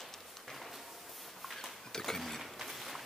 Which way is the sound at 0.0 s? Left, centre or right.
Centre.